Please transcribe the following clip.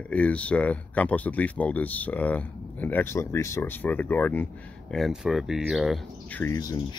Composted leaf mold is an excellent resource for the garden and for the trees and